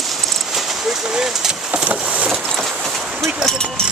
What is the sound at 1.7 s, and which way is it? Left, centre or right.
Vehicle, right.